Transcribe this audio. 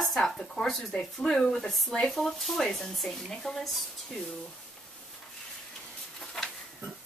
Stop the coursers they flew with a sleigh full of toys and St. Nicholas too.